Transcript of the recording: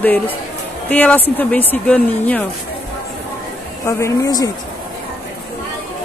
Modelos. Tem ela assim também, ciganinha, ó. Tá vendo, minha gente?